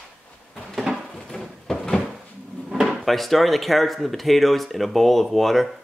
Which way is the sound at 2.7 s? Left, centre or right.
Centre.